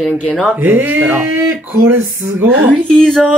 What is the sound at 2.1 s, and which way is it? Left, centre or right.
Speech, right.